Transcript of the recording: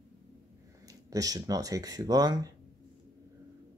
This should not take too long.